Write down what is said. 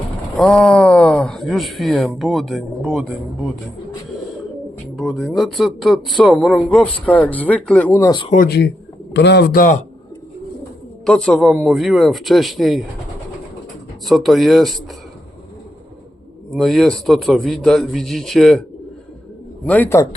A, już wiem, budyń, budyń, budyń. Budyń. No co to co, Mrągowska jak zwykle u nas chodzi, prawda? To, co wam mówiłem wcześniej, co to jest, no jest to, co widzicie. No i tak.